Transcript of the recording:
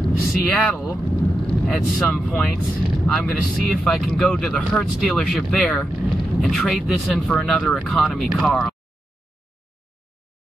Seattle at some point, I'm going to see if I can go to the Hertz dealership there and trade this in for another economy car.